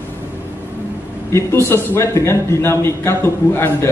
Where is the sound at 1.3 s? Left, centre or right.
Left.